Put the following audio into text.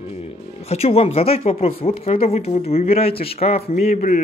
Хочу вам задать вопрос. Вот когда вы вот выбираете шкаф, мебель,